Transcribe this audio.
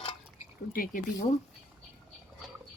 একটু ঢেকে দিব।